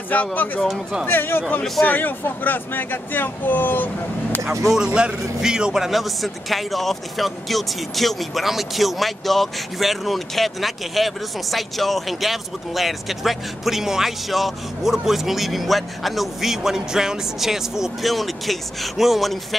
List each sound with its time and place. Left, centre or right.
0.1 s speech: left
4.5 s a man's voice: centre